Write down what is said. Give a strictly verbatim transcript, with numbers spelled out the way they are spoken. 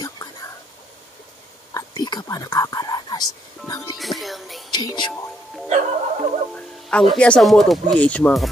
Ka na at di ka pa nakakaranas ng libre change oil. Ang Pyesa Moto P H, mga.